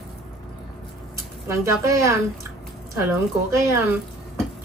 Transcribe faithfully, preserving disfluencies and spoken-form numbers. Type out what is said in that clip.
Làm cho cái um, thời lượng của cái um,